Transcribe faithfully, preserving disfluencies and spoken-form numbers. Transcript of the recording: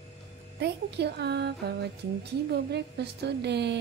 Thank you all for watching Cibo Breakfast today.